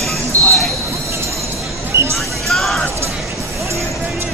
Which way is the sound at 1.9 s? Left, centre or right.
Right.